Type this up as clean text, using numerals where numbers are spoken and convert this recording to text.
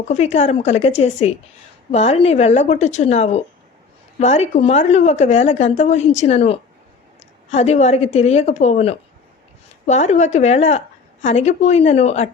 ముఖవికారం కలుగజేసి వారిని వెళ్ళగొట్టుచున్నావు. వారి కుమారులు ఒకవేళ ఘనత వహించినను అది వారికి తెలియకపోవును. వారు ఒకవేళ అణిగిపోయినను.